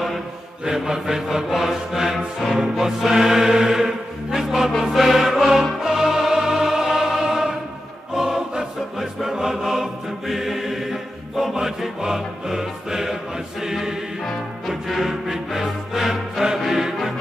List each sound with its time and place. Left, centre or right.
0.7 s music: centre
7.2 s choir: centre
12.0 s music: centre